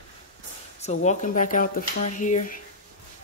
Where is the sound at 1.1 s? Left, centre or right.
Left.